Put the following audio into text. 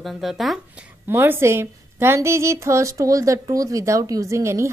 સ્વતંત્રતા મળશે. Gandhiji thus told the truth without using any.